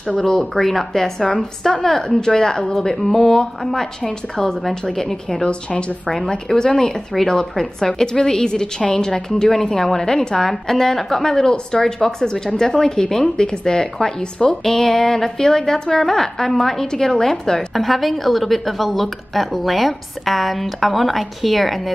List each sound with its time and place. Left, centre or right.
0.2 s speech: centre
5.4 s a woman's voice: left
6.0 s speech: centre
9.3 s a woman's voice: centre